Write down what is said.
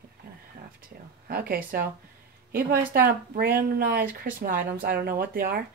You're gonna have to. Okay, so he placed down randomized Christmas items. I don't know what they are.